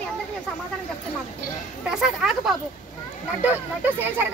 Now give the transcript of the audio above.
అందరికీ మేము సమాధానం చెప్తున్నాము. ప్రసాద్ ఆగు బాబు, లడ్డు సేల్స్.